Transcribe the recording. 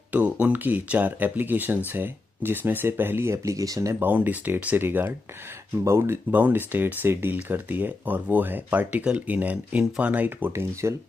तो उनकी चार एप्लीकेशंस है, जिसमें से पहली एप्लीकेशन है बाउंड स्टेट से बाउंड स्टेट से डील करती है और वो है particle in an infinite potential।